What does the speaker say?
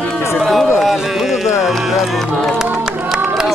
Ќе се труда, ќе се труда да ја украдам.